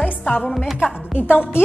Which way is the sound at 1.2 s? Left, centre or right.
Left.